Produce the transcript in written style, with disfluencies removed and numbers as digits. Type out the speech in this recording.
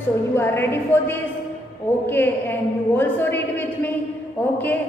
So you are ready for this? Okay, and you also read with me. Okay.